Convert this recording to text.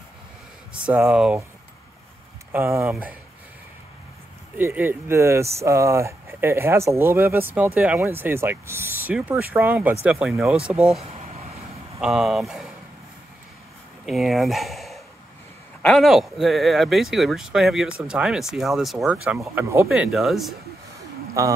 So, it has a little bit of a smell to it. I wouldn't say it's like super strong, but it's definitely noticeable. And I don't know. Basically, we're just going to have to give it some time and see how this works. I'm hoping it does.